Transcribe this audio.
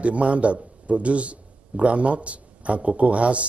The man that produced groundnut and cocoa has